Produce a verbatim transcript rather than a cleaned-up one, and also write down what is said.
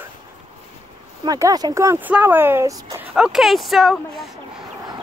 Oh my gosh, I'm growing flowers. Okay, so. Oh my gosh.